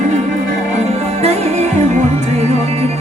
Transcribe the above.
ในหัวใจน้องคิด